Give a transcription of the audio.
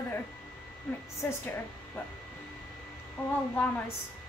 I mean, sister, but all llamas.